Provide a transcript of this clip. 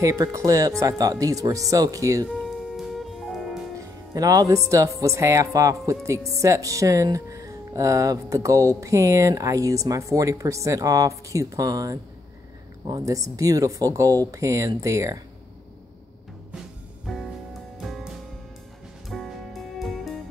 Paper clips. I thought these were so cute. And all this stuff was half off with the exception of the gold pen. I used my 40% off coupon on this beautiful gold pen there.